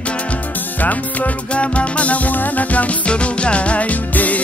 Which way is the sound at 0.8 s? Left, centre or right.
Left.